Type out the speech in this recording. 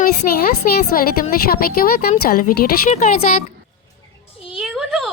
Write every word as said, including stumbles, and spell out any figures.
আমি স্নেহা, স্নেহাস ওয়ার্ল্ডে তোমাদের সবাইকে welcome. চলো ভিডিওটা শুরু করা যাক। কি এগুলো?